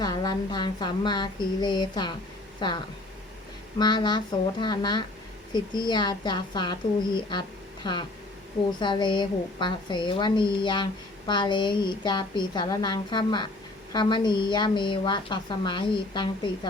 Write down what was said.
Sarantaṃ sammā kilesamalasodhanasiddhiyā ca sādhūhi atthakusalehupasevanīyaṃ pārehi cāpi saraṇaṃ gamanīyameva tasmā hi taṃ.